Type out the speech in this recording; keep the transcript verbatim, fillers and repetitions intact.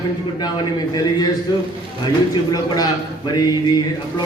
పెంచుకుంటామని మేము తెలియజేస్తూ, ఆ యూట్యూబ్లో కూడా మరి ఇది అప్లోడ్.